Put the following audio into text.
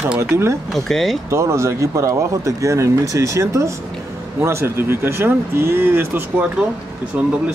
Abatible. Ok. Todos los de aquí para abajo te quedan en 1600. Una certificación y estos cuatro que son doble.